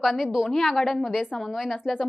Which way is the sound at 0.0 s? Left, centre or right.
Centre.